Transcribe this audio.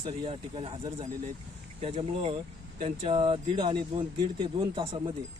Sir या ठिकाणी हजर झालेले आहेत. त्याच्यामुळं त्यांच्या 1.5 ते 2 तासामध्ये.